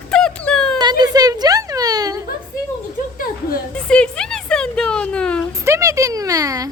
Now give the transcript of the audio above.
Tatlı. Sen de sevecek mi? Bak sev onu, çok tatlı. Sevsene sen de onu. İstemedin mi?